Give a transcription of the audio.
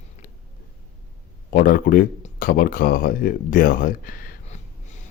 Order করে খাবার খাওয়া হয়, দেওয়া হয়।